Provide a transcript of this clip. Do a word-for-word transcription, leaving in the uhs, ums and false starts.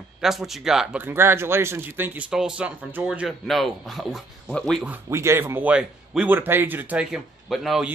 That's what you got. But congratulations, you think you stole something from Georgia? No, we, we gave him away. We would have paid you to take him, but no, you.